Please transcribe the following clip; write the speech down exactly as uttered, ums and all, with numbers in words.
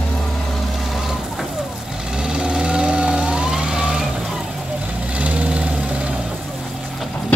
(no speech)